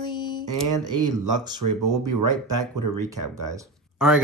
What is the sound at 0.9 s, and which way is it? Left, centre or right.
Speech, right.